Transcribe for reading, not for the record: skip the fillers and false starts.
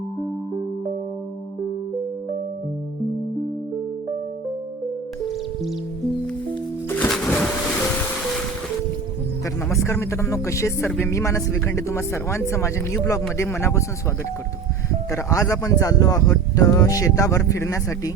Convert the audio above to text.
तर नमस्कार मित्रांनो, कसे सर्वे? मी मानस वेखंडे तुम्हा सर्वांचं माझ्या न्यू ब्लॉगमध्ये मनापासून स्वागत करतो. तर आज आपण चाललो आहोत शेतावर फिरण्यासाठी.